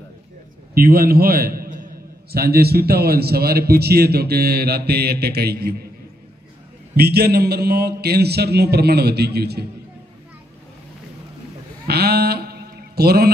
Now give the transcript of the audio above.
યુવાન હોય, સાંજે સૂતા હોય, સવારે પૂછીએ તો કે રાતે એટેક આવી ગયું. બીજા નંબરમાં કેન્સરનું પ્રમાણ વધી ગયું છે. આ કોરોના.